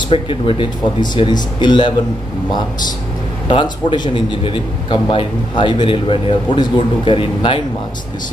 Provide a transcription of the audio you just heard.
Expected weightage for this year is 11 marks. Transportation engineering combining highway, railway and airport is going to carry 9 marks this